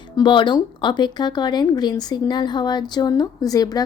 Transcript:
বরং অপেক্ষা করেন গ্রিন সিগন্যাল হওয়ার জন্য। জেব্রা।